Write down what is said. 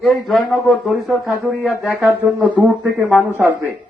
এই জয়নগর দড়িসর খাজুরিয়া দেখার জন্য দূর থেকে মানুষ আসবে।